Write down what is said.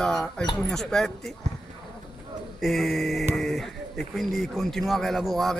Alcuni aspetti e quindi continuare a lavorare.